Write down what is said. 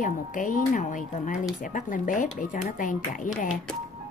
Vào một cái nồi rồi Miley sẽ bắt lên bếp để cho nó tan chảy ra.